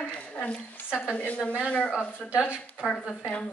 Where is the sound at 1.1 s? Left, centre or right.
Left.